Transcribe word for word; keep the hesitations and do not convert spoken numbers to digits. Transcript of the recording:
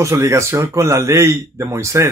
Su ligación con la ley de Moisés.